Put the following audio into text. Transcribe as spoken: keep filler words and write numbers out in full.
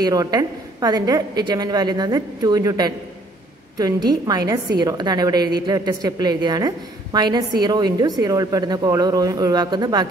Zero ten. അപ്പോൾ അതിന്റെ determinant value എന്ന് പറഞ്ഞാൽ two into ten twenty minus zero. അതാണ് ഇവിടെ എഴുതിയിട്ടുള്ള, ഒറ്റ സ്റ്റെപ്പിൽ എഴുതിയതാണ്. Minus zero into zero ഉൾപ്പെടുന്ന കോളം റോ ഒഴിവാക്കുന്നു, ബാക്കി.